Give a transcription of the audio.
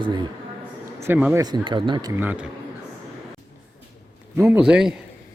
Це малесенька одна кімната. Ну, музей.